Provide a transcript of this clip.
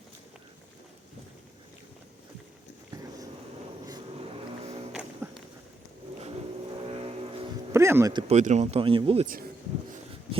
Приємно йти по відремонтованій вулиці.